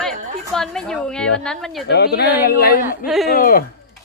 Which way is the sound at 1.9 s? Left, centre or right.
Left.